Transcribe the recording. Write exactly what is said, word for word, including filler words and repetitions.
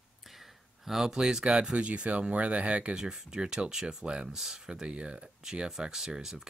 Oh, please God, Fujifilm, where the heck is your, your tilt shift lens for the, uh, G F X series of